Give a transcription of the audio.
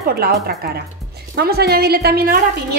Por la otra cara. Vamos a añadirle también ahora pimienta.